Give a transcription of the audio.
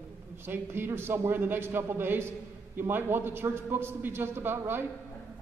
St. Peter somewhere in the next couple of days, you might want the church books to be just about right.